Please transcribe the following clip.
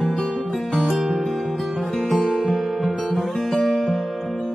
(no speech)